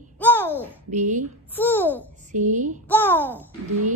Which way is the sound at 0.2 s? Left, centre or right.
Centre.